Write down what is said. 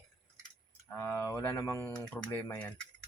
Wala namang problema yan.